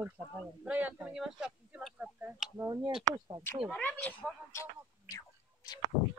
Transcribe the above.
Brian, ty nie masz czapki. Gdzie masz czapkę? No nie, tu stań, tu.